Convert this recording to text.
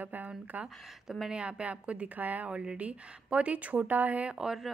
है उनका। तो मैंने यहाँ पे आपको दिखाया है ऑलरेडी, बहुत ही छोटा है और।